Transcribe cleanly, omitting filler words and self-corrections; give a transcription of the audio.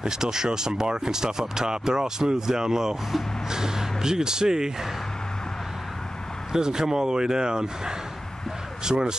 They still show some bark and stuff up top. They're all smooth down low. As you can see, it doesn't come all the way down. So we're going to